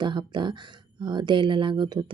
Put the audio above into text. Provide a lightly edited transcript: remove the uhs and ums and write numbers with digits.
हप्ता द्यायला लागत होता.